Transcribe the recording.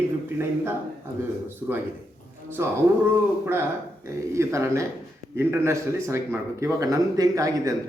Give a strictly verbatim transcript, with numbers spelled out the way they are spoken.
Fifty ನೈನಿಂದ ಅದು ಶುರುವಾಗಿದೆ. So ಅವರು ಕೂಡ ಈ ಥರನೇ ಇಂಟರ್ನ್ಯಾಷ್ನಲಿ ಸೆಲೆಕ್ಟ್ ಮಾಡಬೇಕು. ಇವಾಗ ನಂದು ಹೆಂಗೆ ಆಗಿದೆ ಅಂದರೆ.